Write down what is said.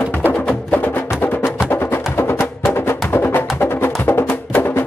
(no speech)